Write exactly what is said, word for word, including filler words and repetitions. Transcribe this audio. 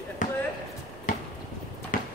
Play.